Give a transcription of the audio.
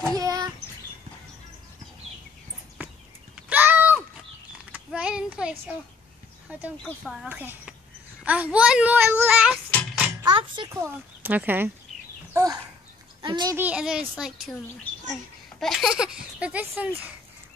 Yeah. Boom! Right in place. Oh, don't go far. Okay. One more last obstacle. Okay. Oh, or maybe there's like two more. But this one's.